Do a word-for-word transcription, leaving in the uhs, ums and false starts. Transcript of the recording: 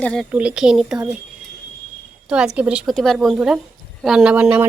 ডাঁটা তুলে খেয়ে নিতে হবে। তো আজকে বৃহস্পতিবার বন্ধুরা, রান্না বান্না আমার।